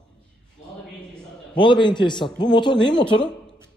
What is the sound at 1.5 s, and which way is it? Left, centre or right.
A man's voice, centre.